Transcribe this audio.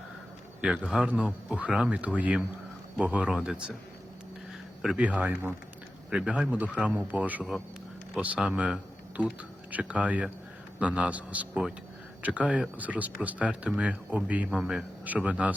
Як гарно у храмі Твоїм, Богородице. Прибігаймо, прибігаймо до храму Божого, бо саме тут чекає на нас Господь, чекає з розпростертими обіймами, щоби нас.